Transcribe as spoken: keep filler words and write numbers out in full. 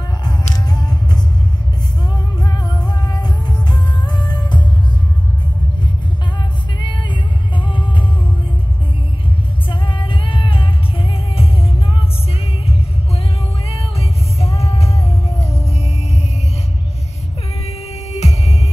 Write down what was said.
Eyes before my wild eyes, and I feel you holding me tighter. I cannot see. When will we finally reach?